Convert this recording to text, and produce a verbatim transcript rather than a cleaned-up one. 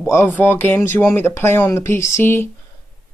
of what games you want me to play on the P C.